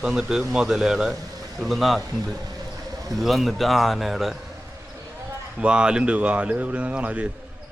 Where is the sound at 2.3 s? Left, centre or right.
Right.